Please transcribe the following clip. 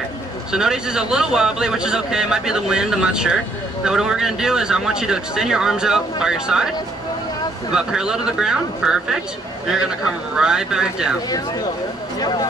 So notice it's a little wobbly, which is okay. It might be the wind, I'm not sure. Now what we're going to do is I want you to extend your arms out by your side, about parallel to the ground. Perfect. And you're going to come right back down.